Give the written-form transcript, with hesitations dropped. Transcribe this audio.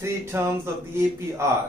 Three terms of the APR.